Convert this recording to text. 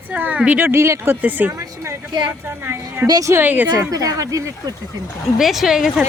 Video delete করতেছি, বেশি হয়ে গেছে, বেশি হয়ে গেছে।